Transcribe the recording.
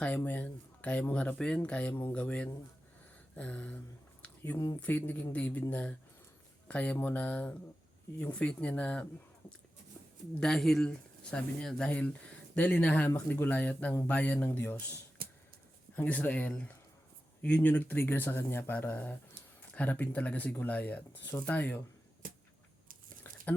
Kaya mo yan. Kaya mong harapin, kaya mong gawin. Yung faith ni King David na kaya mo na, yung faith niya na dahil, sabi niya, dahil hinahamak ni Goliath ang bayan ng Diyos, ang Israel, yun yung nag-trigger sa kanya para harapin talaga si Goliath. So tayo, ano